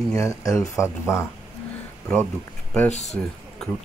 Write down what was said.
Elfa 2. Produkt Pesy.